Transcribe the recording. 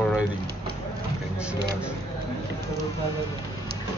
Already. Can you see that?